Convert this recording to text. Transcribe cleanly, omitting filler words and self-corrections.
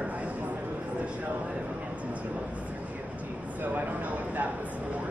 I Seychelles and Antilles or GFT. So I don't know if that was more.